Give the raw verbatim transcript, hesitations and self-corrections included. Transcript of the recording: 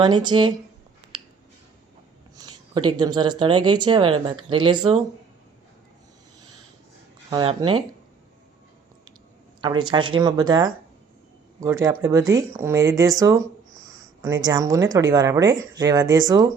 છે. ગોટી એકદમ સરસ તળાઈ ગઈ છે. હવે બહાર કાઢી લેશું. હવે આપણે આપણી ચાસણીમાં બધા ગોટી આપણે બધી ઉમેરી દઈશું અને જાંબુને થોડી વાર આપણે રહેવા દેશું.